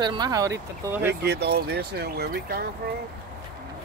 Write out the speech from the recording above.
Más ahorita todo eso. We Get all this and where we come from.